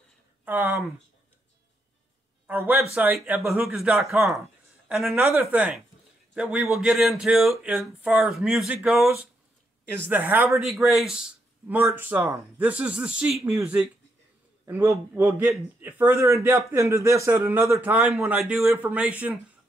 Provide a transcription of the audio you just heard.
our website at bahookas.com. And another thing that we will get into as far as music goes is the Havre de Grace March song. This is the sheet music, and we'll get further in depth into this at another time when I do information